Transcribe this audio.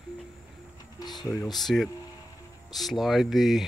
So you'll see it slide the